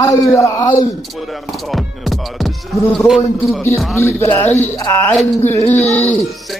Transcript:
What I'm talking about. This is You're going to get me very angry.